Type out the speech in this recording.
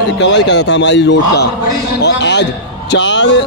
cover करा था हमारी रोड का, और आज 4